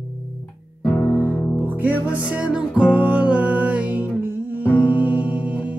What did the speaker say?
Por que você não cola em mim?